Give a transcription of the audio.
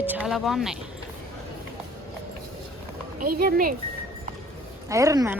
చాలా బాగున్నాయి. Iron Man. Iron Man.